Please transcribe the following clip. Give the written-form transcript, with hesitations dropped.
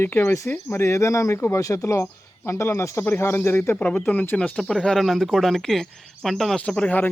EKYC. మరి ఏదైనా మీకు భవిష్యత్తులో పంటల నష్టపరిహారం జరిగితే ప్రభుత్వం నుంచి నష్టపరిహారాన్ని అందుకోవడానికి పంట నష్టపరిహారం.